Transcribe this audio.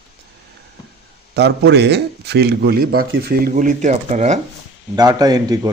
তারপরে ফিল্ডগুলি, বাকি ফিল্ডগুলিতে আপনারা ডাটা এন্ট্রি।